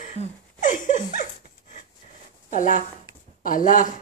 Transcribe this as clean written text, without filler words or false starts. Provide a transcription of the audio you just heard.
Ala. Ala.